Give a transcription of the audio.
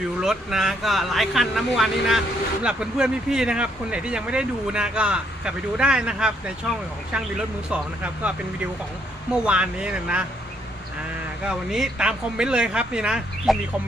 วิวรถนะก็หลายคันนะเมื่อวานนี้นะสำหรับเพื่อนๆพี่ๆนะครับ คนไหนที่ยังไม่ได้ดูนะก็กลับไปดูได้นะครับ ในช่องของช่างมีรถมือสองนะครับ ก็เป็นวิดีโอของเมื่อวานนี้นะ ก็วันนี้ตามคอมเมนต์เลยครับนี่นะที่มีคอม